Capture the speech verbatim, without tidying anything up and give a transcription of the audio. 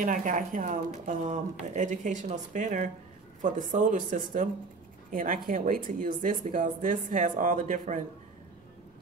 And I got him um, an educational spinner for the solar system, and I can't wait to use this because this has all the different